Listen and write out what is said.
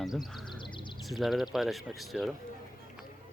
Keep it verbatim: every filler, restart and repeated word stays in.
Sizlerle de paylaşmak istiyorum.